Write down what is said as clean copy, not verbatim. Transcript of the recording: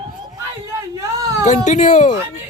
Continue.